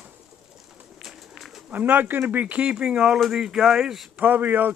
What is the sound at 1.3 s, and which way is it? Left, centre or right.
Bird, centre.